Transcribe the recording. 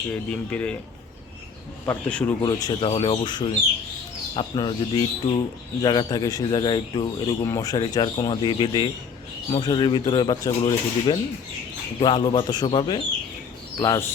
ডিম পেড়ে পারতে শুরু করেছে, তাহলে অবশ্যই আপনারা যদি একটু জায়গা থাকে সে জায়গায় একটু এরকম মশারি চার কোনা দিয়ে বেঁধে মশারির ভিতরে বাচ্চাগুলো রেখে দিবেন, একটু আলো বাতাসও পাবে, প্লাস।